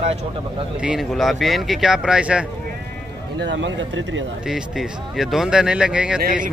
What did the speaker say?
तीन गुलाबी। इनकी क्या प्राइस है? 30 30। ये दोनों नहीं लगेंगे 30।